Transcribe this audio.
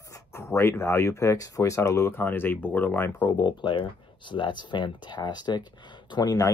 Great value picks. Foyesade Oluokun is a borderline Pro Bowl player, so that's fantastic.